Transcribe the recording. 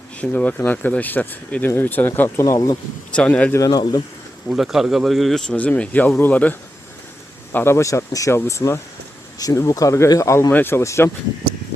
Şimdi bakın arkadaşlar, elime bir tane karton aldım. Bir tane eldiven aldım. Burada kargaları görüyorsunuz değil mi? Yavruları. Araba çarpmış yavrusuna. Şimdi bu kargayı almaya çalışacağım.